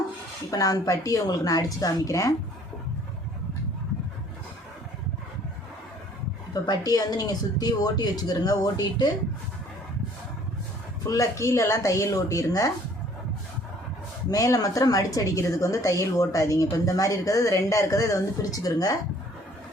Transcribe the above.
இப்போ நான் வந்து பட்டியை உங்களுக்கு நான் அடித்து காமிக்கிறேன். இப்போ பட்டியை வந்து நீங்கள் சுற்றி ஓட்டி வச்சுக்கிறோங்க. ஓட்டிட்டு ஃபுல்லாக கீழெல்லாம் தையல் ஓட்டிடுங்க. மேலே மாத்திரம் மடிச்சு அடிக்கிறதுக்கு வந்து தையல் ஓட்டாதீங்க. இப்போ இந்த மாதிரி இருக்கிறது, இது ரெண்டாக இருக்கிறது, இதை வந்து பிரிச்சுக்கிறோங்க.